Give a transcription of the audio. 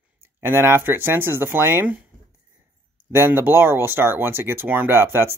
And then after it senses the flame, then the blower will start once it gets warmed up. That's